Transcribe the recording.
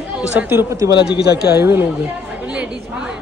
ये सब तिरुपति बालाजी के जाके आए हुए लोग हैं। लेडीज भी है।